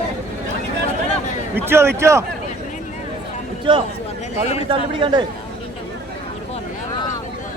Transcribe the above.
വിച്ചോ വിച്ചോ വിച്ചോ, തള്ളിപ്പിടി തള്ളിപ്പിടിക്കാണ്ട്.